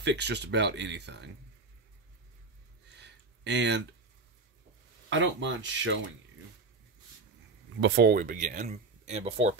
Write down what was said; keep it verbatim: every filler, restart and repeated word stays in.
Fix just about anything. And I don't mind showing you before we begin and before